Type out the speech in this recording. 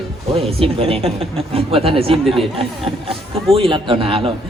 โอ้ย ซิมไปเนี่ย ว่าท่านได้ซิมดีๆ คือบุ้ยรัดเอาหนาแล้ว